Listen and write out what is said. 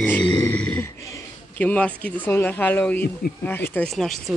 Jakie maski to są na Halloween. Ach, to jest nasz cud.